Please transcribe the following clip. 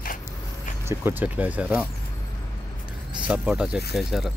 చిక్కుడు చెట్లు వేశారు, సపోటా చెట్లు వేశారు.